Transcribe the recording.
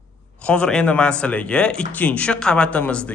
Hozir endi men sizlarga ikkinchi qavatimizdagi.